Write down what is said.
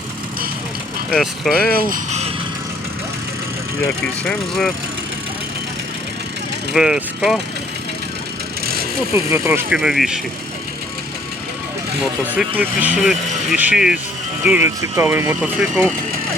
СХЛ, якийсь МЗ, ВСК. Ну, тут вже трошки новіші мотоцикли пішли. І ще є дуже цікавий мотоцикл.